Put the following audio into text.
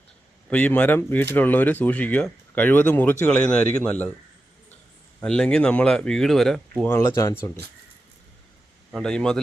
അപ്പോൾ ഈ മരം വീട്ടിലുള്ളവർ സൂക്ഷിക്കുക, കഴിവത് മുറിച്ച് കളയുന്നതായിരിക്കും നല്ലത്. അല്ലെങ്കിൽ നമ്മളെ വീട് വരെ പോകാനുള്ള ചാൻസ് ഉണ്ട്. കണ്ടോ ഈ മതിൽ.